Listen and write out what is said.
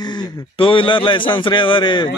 Two wheeler licence ರೀ ಅದ ರೀ.